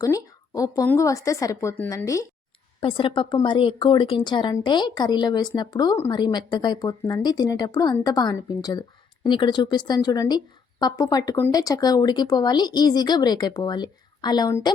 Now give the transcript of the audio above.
ఓ పొంగు వస్తే సరిపోతుందండి. పెసరపప్పు మరీ ఎక్కువ ఉడికించారంటే కర్రీలో వేసినప్పుడు మరీ మెత్తగా అయిపోతుందండి, తినేటప్పుడు అంత బాగా అనిపించదు. నేను ఇక్కడ చూపిస్తాను చూడండి. పప్పు పట్టుకుంటే చక్కగా ఉడికిపోవాలి, ఈజీగా బ్రేక్ అయిపోవాలి. అలా ఉంటే.